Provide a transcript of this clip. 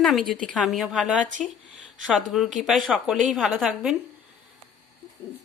আমি জ্যোতিকা, আমিও ভালো আছি। সদ্গুরুর কৃপায় সকলেই ভালো থাকবেন।